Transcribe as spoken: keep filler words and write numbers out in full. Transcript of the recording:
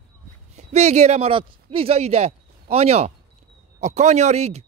Végére maradt, Liza, ide! Anya, a kanyarig.